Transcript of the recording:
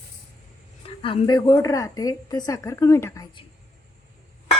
आंबे गोड राहते तर साखर कमी टाकायची.